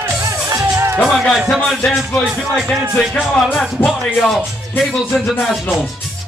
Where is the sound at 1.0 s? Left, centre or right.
Centre.